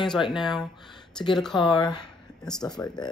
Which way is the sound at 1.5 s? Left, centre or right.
Centre.